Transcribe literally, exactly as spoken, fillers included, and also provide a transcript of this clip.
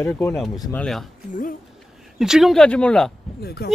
Better go now 무슨 말이야? 몰라요. 지금까지 몰라. 네, 그냥.